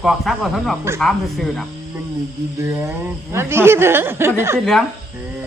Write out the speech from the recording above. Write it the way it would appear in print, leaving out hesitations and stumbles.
กอกซักว่าสนว่ากูถามซื่อๆน่ะ มันมีกี่เดือน มันดีคิดถึง มันติดเหลือง เอ